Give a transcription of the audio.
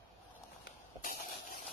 (no speech)